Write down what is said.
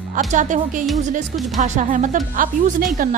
आप चाहते हो कि यूजलेस कुछ भाषा है, मतलब आप यूज़ नहीं करना।